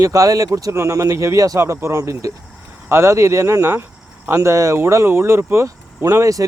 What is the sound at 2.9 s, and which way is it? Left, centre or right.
Speech, right.